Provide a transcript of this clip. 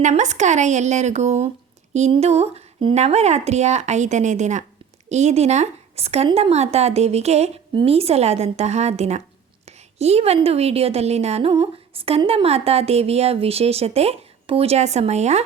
ನಮಸ್ಕಾರ ಎಲ್ಲರಿಗೂ. ಇಂದು ನವರಾತ್ರಿಯ ಐದನೇ ದಿನ. ಈ ದಿನ ಸ್ಕಂದಮಾತಾ ದೇವಿಗೆ ಮೀಸಲಾದಂತಹ ದಿನ. ಈ ಒಂದು ವಿಡಿಯೋದಲ್ಲಿ ನಾನು ಸ್ಕಂದಮಾತಾ ದೇವಿಯ ವಿಶೇಷತೆ, ಪೂಜಾ ಸಮಯ.